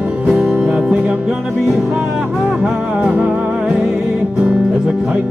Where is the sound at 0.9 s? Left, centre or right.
Right.